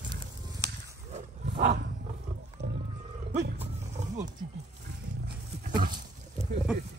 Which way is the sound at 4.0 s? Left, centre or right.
Right.